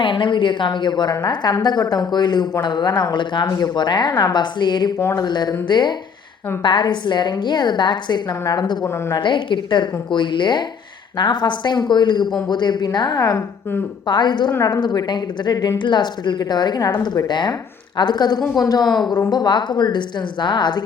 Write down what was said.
என்ன வீடியோ காமிக்க போகிறேன்னா, கந்தக்கோட்டம் கோயிலுக்கு போனதை தான் நான் உங்களுக்கு காமிக்க போகிறேன். நான் பஸ்ஸில் ஏறி போனதுலேருந்து பாரிஸில் இறங்கி அது பேக் சைட் நம்ம நடந்து போனோம்னாலே கிட்ட இருக்கும் கோயில். நான் ஃபஸ்ட் டைம் கோயிலுக்கு போகும்போது எப்படின்னா, பாதி தூரம் நடந்து போயிட்டேன். கிட்டத்தட்ட டென்டல் ஹாஸ்பிட்டல் கிட்ட வரைக்கும் நடந்து போயிட்டேன். அதுக்கும் கொஞ்சம் ரொம்ப வாக்கபிள் டிஸ்டன்ஸ் தான்.